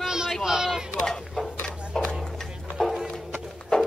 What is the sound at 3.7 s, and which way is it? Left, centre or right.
Horse, left.